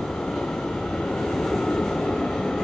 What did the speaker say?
(no speech)